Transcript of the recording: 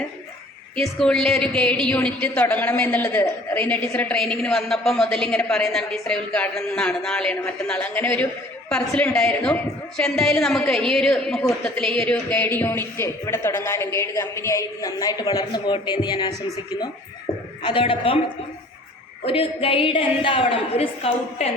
ഈ സ്കൂളിലെ ഒരു ഗൈഡ് യൂണിറ്റ് തുടങ്ങണമെന്നുള്ളത് റീന ടീച്ചർ ട്രെയിനിങ്ങിന് വന്നപ്പോൾ മുതൽ ഇങ്ങനെ പറയുന്നതാണ്, ടീച്ചറെ ഉദ്ഘാടനം എന്നാണ്, നാളെയാണ്, മറ്റന്നാൾ, അങ്ങനെ ഒരു പറച്ചിലുണ്ടായിരുന്നു. പക്ഷെ എന്തായാലും നമുക്ക് ഈ ഒരു മുഹൂർത്തത്തിൽ ഈ ഒരു ഗൈഡ് യൂണിറ്റ് ഇവിടെ തുടങ്ങാനും ഗൈഡ് കമ്പനിയായി ഇത് നന്നായിട്ട് വളർന്നു പോകട്ടെ എന്ന് ഞാൻ ആശംസിക്കുന്നു. അതോടൊപ്പം ഒരു ഗൈഡ് എന്താവണം, ഒരു സ്കൗട്ട്.